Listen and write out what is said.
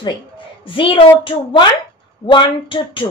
Way. 0 to 1, 1 to 2.